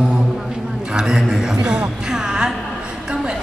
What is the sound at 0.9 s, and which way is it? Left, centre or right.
A woman's voice, centre.